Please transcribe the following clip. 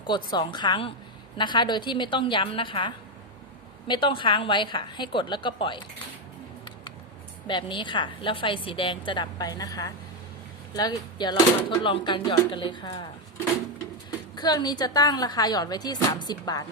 กด 2 ครั้งนะคะ โดยที่ไม่ต้องย้ำนะคะ ไม่ต้องค้างไว้ค่ะ ให้กดแล้วก็ปล่อย แบบนี้ค่ะ แล้วไฟสีแดงจะดับไปนะคะ แล้วเดี๋ยวเรามาทดลองการหยอดกันเลยค่ะ เครื่องนี้จะตั้งราคาหยอดไว้ที่ 30 บาท